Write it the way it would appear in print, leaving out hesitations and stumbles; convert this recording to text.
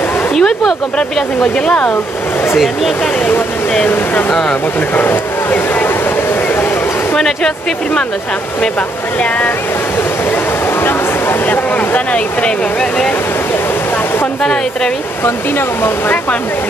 Igual puedo comprar pilas en cualquier lado. Sí. La mía carga igualmente en Ah, vos tenés carga. Bueno, chicos, estoy filmando ya, Mepa. Hola. Estamos en la Fontana di Trevi. Fontana di Trevi. Contino como Juan.